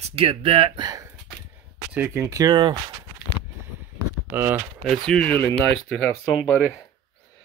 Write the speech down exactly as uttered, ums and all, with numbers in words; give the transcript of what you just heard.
Let's get that taken care of. Uh, it's usually nice to have somebody.